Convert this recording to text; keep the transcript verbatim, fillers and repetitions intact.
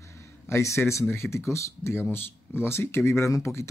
Hay seres energéticos, digámoslo así, que vibran un poquito.